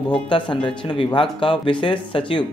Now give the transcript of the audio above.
उपभोक्ता संरक्षण विभाग का विशेष सचिव।